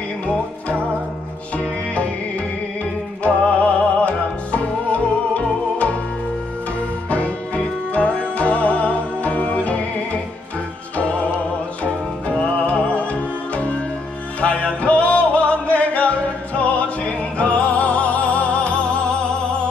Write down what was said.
못한 시린 바람 속 은빛 달과 눈이 흩어진다. 하얀 너와 내가 흩어진다.